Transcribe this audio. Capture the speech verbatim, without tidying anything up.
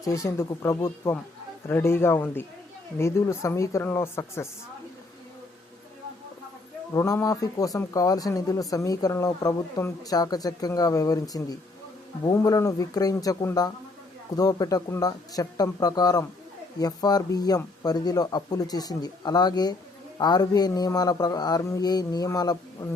చేసేందుకు ప్రభుత్వం రెడీగా ఉంది. నిధుల సమీకరణలో సక్సెస్. రుణమాఫీ కోసం కావాల్సిన నిధుల సమీకరణలో ప్రభుత్వం చాకచక్యంగా వ్యవహరించింది. భూములను విక్రయించకుండా, కుదవపెట్టకుండా చట్టం ప్రకారం ఎఫ్ఆర్బిఎం పరిధిలో అప్పులు చేసింది. అలాగే ఆర్బీఐ నియమాల ఆర్బీఐ నియమాల.